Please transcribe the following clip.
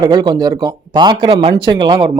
கொஞ்சம் இருக்கும். பார்க்குற மனுஷங்கள்லாம் ஒரு